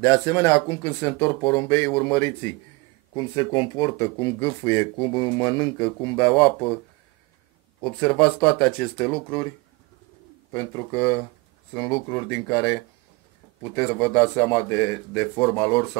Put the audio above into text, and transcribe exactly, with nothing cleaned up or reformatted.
De asemenea, acum când se întorc porumbeii, urmăriți cum se comportă, cum gâfâie, cum mănâncă, cum beau apă. Observați toate aceste lucruri, pentru că sunt lucruri din care puteți să vă dați seama de, de forma lor.